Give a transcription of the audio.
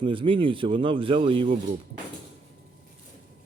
Не змінюється, вона взяла її в обробку.